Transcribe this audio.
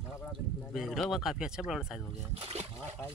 बेगड़ा हुआ काफ़ी अच्छा बड़ा बड़ा साइज हो गया है। हाँ।